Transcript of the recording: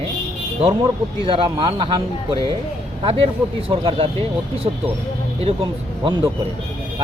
ধর্মর প্রতি যারা মানহান করে তাদের প্রতি সরকার যাতে অতি সত্বর এরকম বন্ধ করে।